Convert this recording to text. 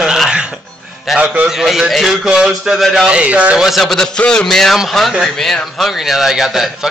How close was it? Too close to the dumpster. Hey, so what's up with the food, man? I'm hungry, man. I'm hungry now that I got that.